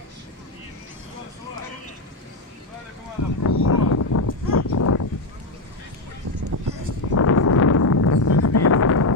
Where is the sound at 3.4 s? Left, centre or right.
Left.